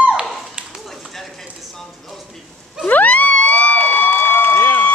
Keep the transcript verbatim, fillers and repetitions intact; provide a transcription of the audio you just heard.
I'd like to dedicate this song to those people. Yeah.